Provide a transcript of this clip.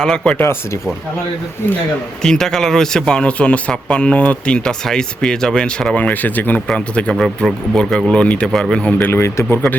Colour কয়টা আছে Ripon? Colour এটা তিনটা কালার। তিনটা কালার রয়েছে, 52, 54, 56, তিনটা সাইজ পেয়ে যাবেন। সারা বাংলাদেশের যে কোনো প্রান্ত থেকে আমরা বোরকাগুলো নিতে পারবেন হোম ডেলিভারিতে। বোরকাটি।